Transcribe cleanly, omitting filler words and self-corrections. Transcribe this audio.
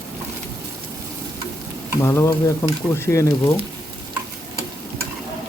ভালোভাবে এখন কষিয়ে নেব।